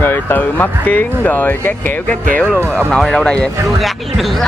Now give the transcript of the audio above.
Rồi từ mắt kiến rồi các kiểu luôn. Ông nội này đâu đây vậy? Cô gái nữa.